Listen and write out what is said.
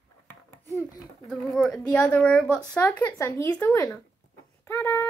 The other robot circuits, and he's the winner. Ta-da!